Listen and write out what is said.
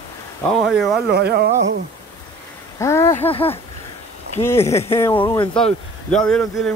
Vamos a llevarlos allá abajo. ¡Qué monumental! Ya vieron, tienen.